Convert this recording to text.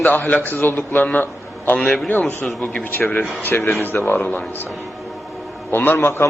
De ahlaksız olduklarını anlayabiliyor musunuz bu gibi çevrenizde var olan insan? Onlar makam.